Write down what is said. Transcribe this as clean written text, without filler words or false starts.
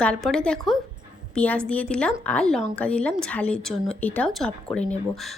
তারপরে দেখো পেঁয়াজ দিয়ে দিলাম আর লঙ্কা দিলাম ঝালের জন্য, এটাও চপ করে নেব।